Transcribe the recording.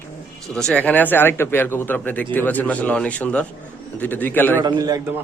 তো দর্শক, এখানে আছে আরেকটা পেয়ার কবুতর, আপনি দেখতে পাচ্ছেন মাশাআল্লাহ অনেক সুন্দর, দুইটা দুই কালার। নিলে একদম।